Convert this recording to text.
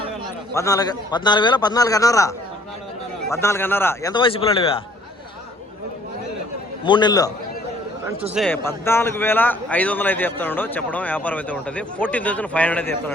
14, 14,000, 14 అన్నారా? 14 అన్నారా? ఎంత వయసు పిల్లలు ఇవా? 3 నెలలు. ఫ్రెండ్స్, చూస్తే 14,500 అయితే చెప్తున్నాడు. చెప్పడం వ్యాపారం అయితే ఉంటుంది. 14,500 అయితే చెప్తున్నాడు.